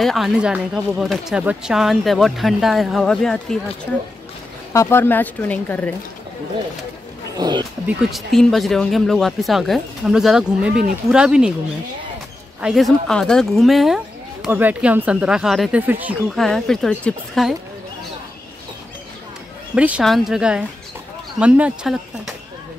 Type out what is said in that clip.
आने जाने का वो बहुत अच्छा है, बहुत शांत है, बहुत ठंडा है, हवा भी आती है। अच्छा, पापा और मैं आज ट्विनिंग कर रहे हैं। अभी कुछ 3 बज रहे होंगे, हम लोग वापस आ गए। हम लोग ज़्यादा घूमे भी नहीं, पूरा भी नहीं घूमे। I guess हम आधा घूमे हैं और बैठ के हम संतरा खा रहे थे, फिर चीकू खाया, फिर थोड़े चिप्स खाए। बड़ी शांत जगह है, मन में अच्छा लगता है।